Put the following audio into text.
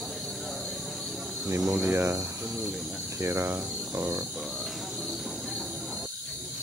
Nimulia, Kera, or.